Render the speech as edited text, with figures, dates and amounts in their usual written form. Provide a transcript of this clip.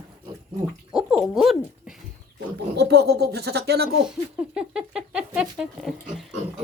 Upo, good. Upo ako sa sasakyan ako.